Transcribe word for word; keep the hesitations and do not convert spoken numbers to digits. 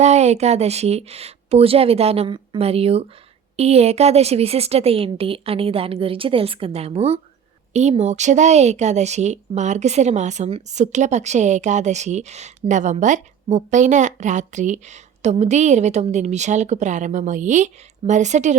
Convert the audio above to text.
ఏకాదశి పూజా విధానం మరియు ఈ ఏకాదశి విశిష్టత ఏంటి అని దాని గురించి తెలుసుకుందాము. ఈ మోక్షద ఏకాదశి మార్గశిర మాసం శుక్లపక్ష ఏకాదశి నవంబర్ ముప్పైన రాత్రి తొమ్మిది ఇరవై తొమ్మిది నిమిషాలకు ప్రారంభమయ్యి మరుసటి.